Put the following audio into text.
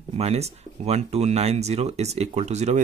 Minus 1290 is equal to 0।